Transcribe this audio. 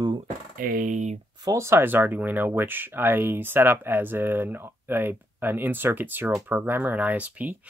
A full-size Arduino, which I set up as an in-circuit serial programmer, an ISP.